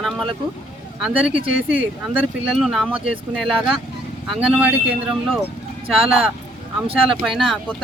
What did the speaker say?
నానమ్మలకు అందరికీ చేసి అందరి పిల్లలను నమోదు చేసుకునేలాగా అంగన్వాడీ కేంద్రంలో చాలా అంశాలపైన కొత్త.